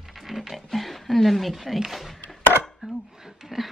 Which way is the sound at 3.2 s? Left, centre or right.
Centre.